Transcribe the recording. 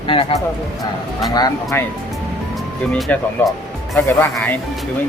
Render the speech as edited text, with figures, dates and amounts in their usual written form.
ให้นะครับทางร้านเอาให้ คือมีแค่สองดอก ถ้าเกิดว่าหายคือไม่